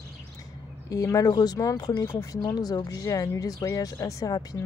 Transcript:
Et malheureusement, le premier confinement nous a obligés à annuler ce voyage assez rapidement.